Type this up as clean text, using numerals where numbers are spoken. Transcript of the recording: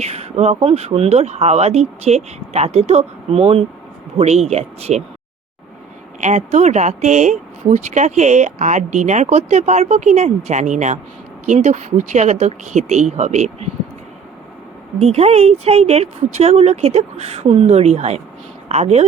রকম সুন্দর হাওয়া দিচ্ছে, তাতে তো মন ভরেই যাচ্ছে। এত রাতে ফুচকা খেয়ে আর ডিনার করতে পারবো কি না জানি না, কিন্তু ফুচকা তো খেতেই হবে। দীঘার এই সাইডের ফুচকাগুলো খেতে খুব সুন্দরই হয়। আগেও।